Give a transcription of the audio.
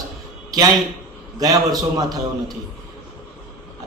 ક્યાંય ગયા વર્ષોમાં થયો નથી.